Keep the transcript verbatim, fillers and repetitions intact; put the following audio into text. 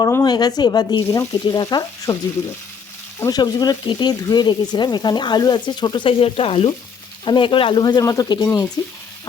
গরম হয়ে গেছে, এবার দিয়ে দিলাম কেটে রাখা সবজিগুলো। আমি সবজিগুলো কেটে ধুয়ে রেখেছিলাম। এখানে আলু আছে, ছোটো সাইজের একটা আলু আমি একেবারে আলু ভাজার মতো কেটে নিয়েছি।